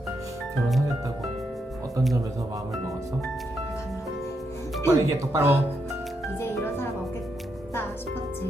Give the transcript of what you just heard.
결혼하겠다고 어떤 점에서 마음을 먹었어? 똑바로 얘기해, 똑바로. 이제 이런 사람 없겠다 싶었지.